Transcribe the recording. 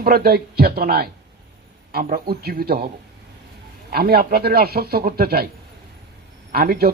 সাম্প্রদায়িক চেতনায় আমরা উজ্জীবিত হব। আমি আপনাদের আশ্বস্ত করতে চাই, আমি।